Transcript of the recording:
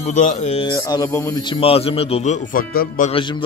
Bu da arabamın içi malzeme dolu ufaktan. Bagajımda.